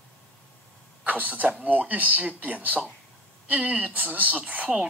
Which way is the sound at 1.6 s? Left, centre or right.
Right.